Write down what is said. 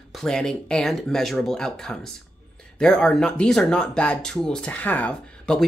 planning, and measurable outcomes. These are not bad tools to have, but we